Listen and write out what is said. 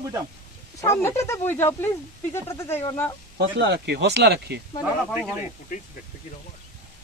সামনেটাতে বই যাও প্লিজ, পিছেরটাতে যাইও না। हौसला रखिए, हौसला रखिए। মানে।